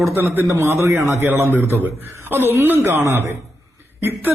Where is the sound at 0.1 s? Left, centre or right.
Right.